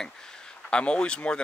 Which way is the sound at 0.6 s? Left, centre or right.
Left.